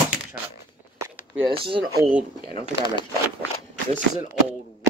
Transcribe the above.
Shut up. Yeah, this is an old Wii. I don't think I mentioned that before. This is an old Wii.